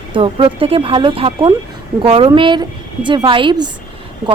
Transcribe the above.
তো প্রত্যেকে ভালো থাকুন। গরমের যে ভাইবস।